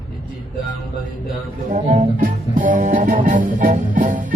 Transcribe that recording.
Icchitaṃ patthitaṃ